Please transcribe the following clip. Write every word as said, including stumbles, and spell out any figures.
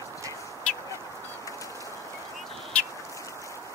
(no speech)